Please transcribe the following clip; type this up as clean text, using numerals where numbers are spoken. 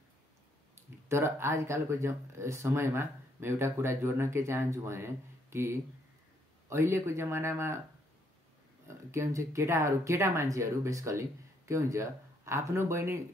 तर आजकलको समयमा म एउटा कुरा जोड्न के चाहन्छु भने कि अहिलेको जमानामा के हुन्छ, केटाहरू, केटा मान्छेहरू बेसिकली के हुन्छ, आफ्नो बहिनी।